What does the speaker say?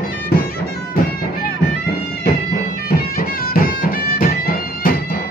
(no speech)